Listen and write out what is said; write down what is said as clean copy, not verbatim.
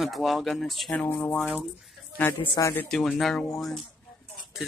A blog on this channel in a while, and I decided to do another one.